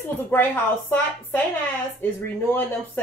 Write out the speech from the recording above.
Was a great haul. St. Ives is renewing themselves.